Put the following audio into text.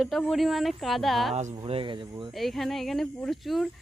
এতটা পরিমাণে কাদা ঘাস ভরে গেছে পুরো। এইখানে, এখানে প্রচুর।